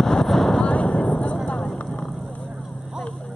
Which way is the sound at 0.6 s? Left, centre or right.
Left.